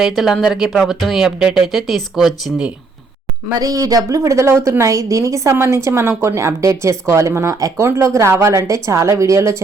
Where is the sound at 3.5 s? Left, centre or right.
Right.